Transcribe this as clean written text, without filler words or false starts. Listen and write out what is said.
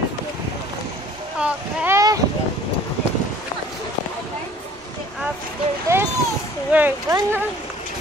Okay. After this, we're gonna.